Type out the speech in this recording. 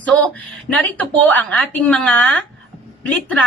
So, narito po ang ating mga litrato.